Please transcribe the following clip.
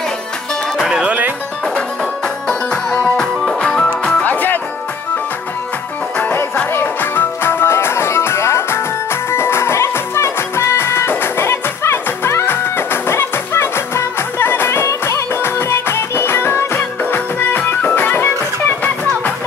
Ready, rolling. Action.